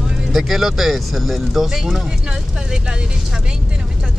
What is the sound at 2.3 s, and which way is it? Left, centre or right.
Speech, centre.